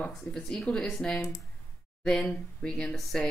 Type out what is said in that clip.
If it's equal to sname, then we're going to say